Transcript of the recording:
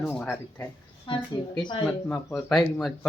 નો હારી થાય. સાચી વાત. કિસ્મતમાં ભાગમાં જ.